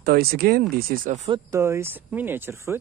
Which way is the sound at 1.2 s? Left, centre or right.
Centre.